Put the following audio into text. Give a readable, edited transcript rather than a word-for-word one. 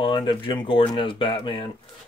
Fond of Jim Gordon as Batman.